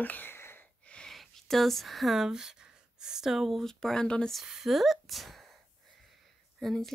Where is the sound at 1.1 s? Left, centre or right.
Centre.